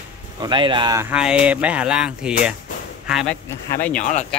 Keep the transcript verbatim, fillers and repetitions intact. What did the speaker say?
Còn đây là hai bé Hà Lan thì hai bé hai bé nhỏ là cá.